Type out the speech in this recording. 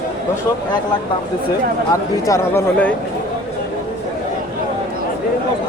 দর্শক, 1 লাখ দাম দিচ্ছে, আর 2-4 হাজার হলেই।